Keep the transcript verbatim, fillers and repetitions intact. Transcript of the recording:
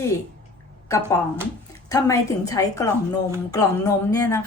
กระป๋องทำไมถึงใช้กล่องนม กล่องนมเนี่ยนะ